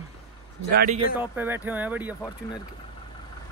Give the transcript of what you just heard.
गाड़ी के टॉप पे बैठे हुए हैं बढ़िया फॉर्च्यूनर के।